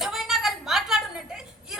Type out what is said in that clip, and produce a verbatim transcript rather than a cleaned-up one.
విధమైనా కానీ మాట్లాడుంటే ఈ.